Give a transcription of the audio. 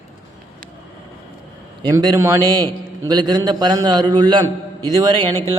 எம்பெருமானே, உங்களுக்கு இருந்த பரந்த அருளுள்ளம் இதுவரை எனக்கு.